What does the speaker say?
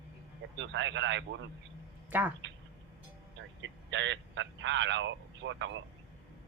เฮ็ดอยู่ไสก็ได้บุญ จ้า จิตใจศรัทธาเราบ่ต้อง